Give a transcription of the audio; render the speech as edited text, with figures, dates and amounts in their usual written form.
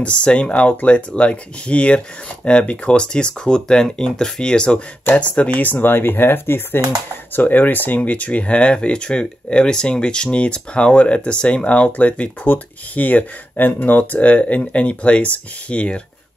The same outlet like here, because this could then interfere. So that's the reason why we have this thing. So everything which we have, everything which needs power at the same outlet, we put here and not in any place here.